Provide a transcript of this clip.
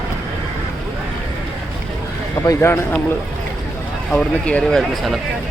അപ്പോൾ ഇതാണ് നമ്മൾ അവിടുന്ന് കയറി വരുന്ന സ്ഥലം.